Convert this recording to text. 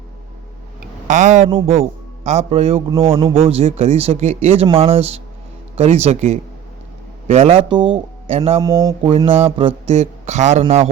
આ અનુભવ, આ પ્રયોગનો અનુભવ જે કરી શકે એ જ માણસ કરી શકે. પહેલાં તો એનામાં કોઈના પ્રત્યે ખાર ના.